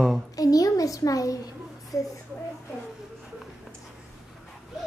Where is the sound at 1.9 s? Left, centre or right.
Left.